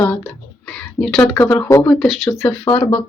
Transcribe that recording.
Дівчатка, враховуйте, що це фарба.